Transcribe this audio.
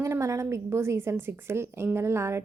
അങ്ങനെ Malayalam big boss season 6-ൽ ഇന്നലെ ലാലേട്ടൻ.